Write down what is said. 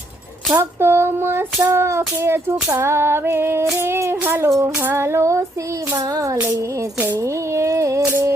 ભક્તો મસ્તકે ઝુકાવે રે, હાલો હાલો શિવાલય જઈએ રે.